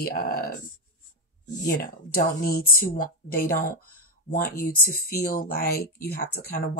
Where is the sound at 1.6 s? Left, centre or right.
Left.